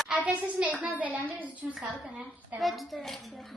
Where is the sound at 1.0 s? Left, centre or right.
Right.